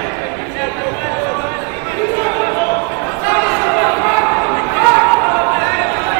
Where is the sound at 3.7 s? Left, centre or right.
Centre.